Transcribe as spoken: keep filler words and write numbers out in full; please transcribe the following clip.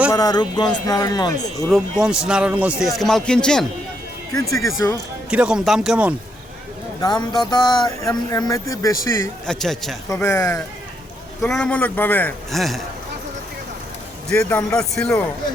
পাড়া, রূপগঞ্জ, নারায়ণগঞ্জ। রূপগঞ্জ, নারায়ণগঞ্জ থেকে আজকে মাল কিনছেন? কিনছি কিছু। কিরকম দাম, কেমন? দাম দাদা এম- এমনিতে বেশি। আচ্ছা আচ্ছা। তবে তুলনামূলকভাবে হ্যাঁ হ্যাঁ যে দামটা ছিল।